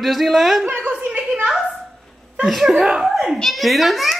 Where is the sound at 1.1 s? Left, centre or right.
Right.